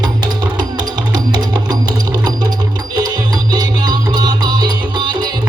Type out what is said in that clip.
देऊ दे ग अंबाबाई माझे.